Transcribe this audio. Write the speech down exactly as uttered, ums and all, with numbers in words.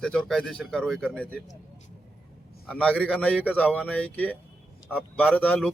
त्याच्यावर कायदेशीर कारवाई करण्यात येईल. आणि नागरिकांना एकच आव्हान आहे की आप- भारत हा लोक.